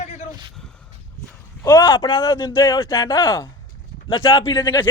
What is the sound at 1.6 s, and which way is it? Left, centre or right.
A man's voice, left.